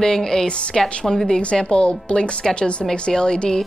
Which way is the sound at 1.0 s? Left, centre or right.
Centre.